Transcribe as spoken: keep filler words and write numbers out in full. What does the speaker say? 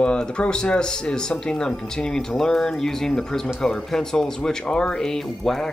Uh, the process is something I'm continuing to learn using the Prismacolor pencils, which are a wax.